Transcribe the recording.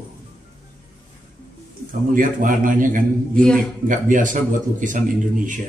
Kamu lihat warnanya kan unik, nggak biasa buat lukisan Indonesia.